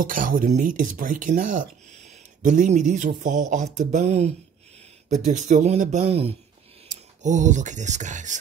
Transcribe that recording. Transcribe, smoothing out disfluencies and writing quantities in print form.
Look how the meat is breaking up. Believe me, these will fall off the bone, but they're still on the bone. Oh, look at this, guys.